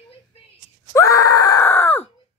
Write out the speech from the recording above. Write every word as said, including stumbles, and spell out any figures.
Ah!